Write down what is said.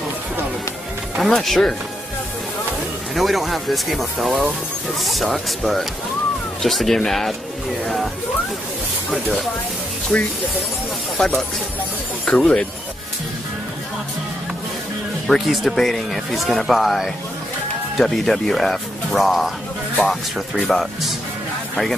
I'm not sure. I know we don't have this game, Othello. It sucks, but... Just a game to add. Yeah. I'm gonna do it. Sweet. $5. Kool-Aid. Ricky's debating if he's gonna buy WWF Raw box for $3. Are you gonna